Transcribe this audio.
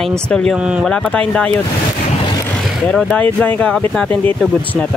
Install yung wala pa tayong diode. Pero diode lang yung kakabit natin dito, goods na to.